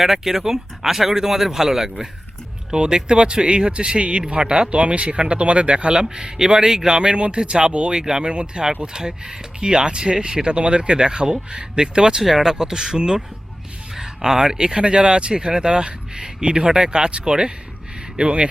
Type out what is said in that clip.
জায়গাটা কীরকম, আশা করি তোমাদের ভালো লাগবে। তো দেখতে পাচ্ছ এই হচ্ছে সেই ইট ভাটা। তো আমি সেখানটা তোমাদের দেখালাম। এবার এই গ্রামের মধ্যে যাব, এই গ্রামের মধ্যে আর কোথায় কি আছে সেটা তোমাদেরকে দেখাবো। দেখতে পাচ্ছ জায়গাটা কত সুন্দর। আর এখানে যারা আছে এখানে তারা ইট ভাটায় কাজ করে এবং।